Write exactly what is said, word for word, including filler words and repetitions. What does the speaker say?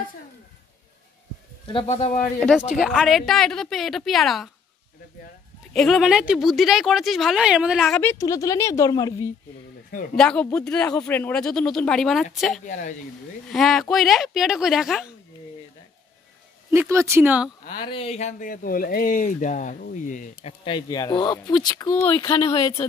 এটা পাতাবাহারি, এটা স্টিকার। আর এটা এটা তো এটা পেয়ারা। এগুলো মানে তুই বুদ্ধিটাই করেছিস ভালো, এর মধ্যে লাগাবি, তুলে তুলে নিয়ে দৌড় মারবি। দেখো বুদ্ধিটা দেখো ফ্রেন্ড, ওরা যত নতুন বাড়ি বানাচ্ছে। হ্যাঁ কই রে পেয়ারাটা কই দেখা, দেখতে পাচ্ছি না। আরে এইখান থেকে তোল, এই দেখ ওই যে একটাই পেয়ারা। ও পুচকু ওইখানে হয়েছে।